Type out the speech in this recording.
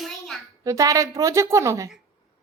તો તારે પ્રોજેક્ટ કોનો હે?